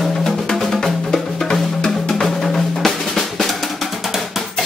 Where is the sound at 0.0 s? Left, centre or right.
Centre.